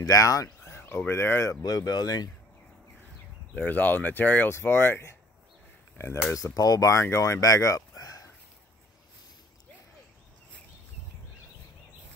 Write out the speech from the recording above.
Down over there, the blue building. There's all the materials for it. And there's the pole barn going back up.